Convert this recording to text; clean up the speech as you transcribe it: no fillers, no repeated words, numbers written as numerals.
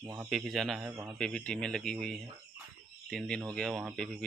वहाँ पे भी जाना है, वहाँ पे भी टीमें लगी हुई हैं। 3 दिन हो गया वहाँ पे भी।